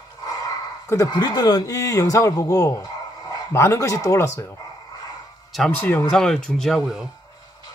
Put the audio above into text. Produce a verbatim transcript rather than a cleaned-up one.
근데 브리드는 이 영상을 보고 많은 것이 떠올랐어요. 잠시 영상을 중지하고요.